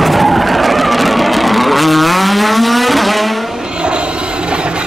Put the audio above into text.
(no speech)